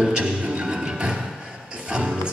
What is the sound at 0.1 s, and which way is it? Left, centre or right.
Music, right.